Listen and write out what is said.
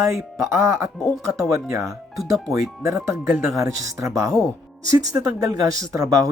Paa at buong katawan niya to the point na natanggal na nga rin siya sa trabaho. Since natanggal nga siya sa trabaho.